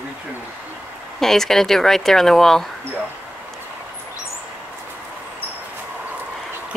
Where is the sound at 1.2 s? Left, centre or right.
Centre.